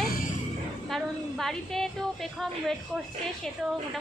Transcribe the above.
কারণ বাড়িতে তো পেখম ওয়েট করছে, সে তো।